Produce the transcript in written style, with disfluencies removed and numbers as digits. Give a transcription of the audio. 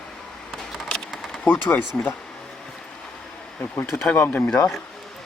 볼트가 있습니다. 네, 볼트 탈거하면 됩니다.